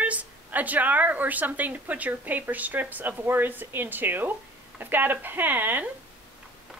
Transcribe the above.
A jar or something to put your paper strips of words into. I've got a pen.